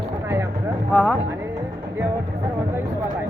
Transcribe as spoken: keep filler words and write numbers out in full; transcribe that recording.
आहे आमचं. हा हा आणि देवावरती सर्वांचा विश्वास आहे.